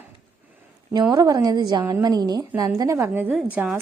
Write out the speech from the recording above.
നോറ പറഞ്ഞത് ജാൻമണീനെ, നന്ദന പറഞ്ഞത്.